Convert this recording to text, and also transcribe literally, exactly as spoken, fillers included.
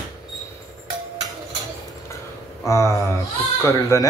Cooker ಇಲ್ದೇ.